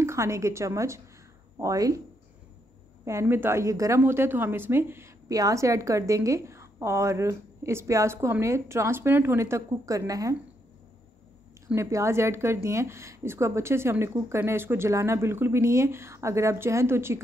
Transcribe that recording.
खाने के चम्मच ऑयल। पैन में तो ये गर्म होता है तो हम इसमें प्याज ऐड कर देंगे और इस प्याज को हमने ट्रांसपेरेंट होने तक कुक करना है। हमने प्याज ऐड कर दिए हैं, इसको अब अच्छे से हमने कुक करना है, इसको जलाना बिल्कुल भी नहीं है। अगर आप चाहें तो चिकन।